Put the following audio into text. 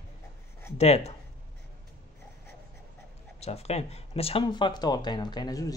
Delta. متفقين؟ حنا شحال من facteur لقينا؟ لقينا جوج.